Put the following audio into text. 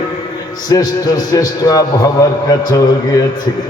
শ্রেষ্ঠ শ্রেষ্ঠ আবহাওয়ার কাছেও গিয়েছি।